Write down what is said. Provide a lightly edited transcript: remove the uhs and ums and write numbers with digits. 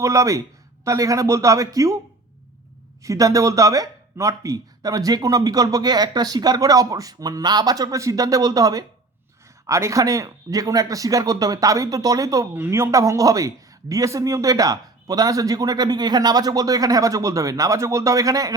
করলে হবে? তাহলে এখানে বলতে হবে কিউ, সিদ্ধান্তে বলতে হবে not P. তার মানে যে কোনো বিকল্পকে একটা স্বীকার করে অপর, মানে না বাচকটা সিদ্ধান্তে বলতে হবে, আর এখানে যে কোনো একটা স্বীকার করতে হবে, তবেই তো তলেই তো নিয়মটা ভঙ্গ হবে। ডিএসএর নিয়ম তো এটা, প্রধান আসলে যে কোনো একটা এখানে নাবাচক বলতে হবে, এখানে হ্যাবাচক বলতে হবে, নাবাচক বলতে হবে এখানে।